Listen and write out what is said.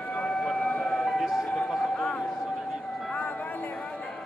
But this, the cost of doing is underneath. Ah, vale.